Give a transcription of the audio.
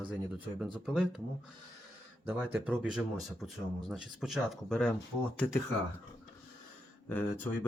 Магазині до цієї бензопили, тому давайте пробіжимося по цьому. Значить, спочатку беремо по ТТХ цієї.